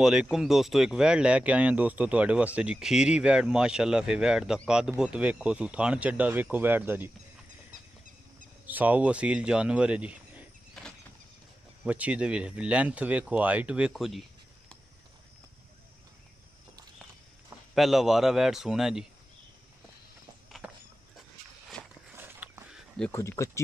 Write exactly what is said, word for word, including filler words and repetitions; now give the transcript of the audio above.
वालेकुम दोस्तों, एक वैड़ लैके आए हैं दोस्तों तुहाडे वास्ते जी, खीरी वैड़ माशाअल्लाह। फिर वैड़ दा कद बुत वेखो, सू थण चड्डा वेखो वैड़ दा जी, साऊ असील जानवर है जी। बच्ची दे भी लेंथ वेखो, हाइट वेखो जी। पहला वारा वैड़ सोना जी। देखो जी कच्ची।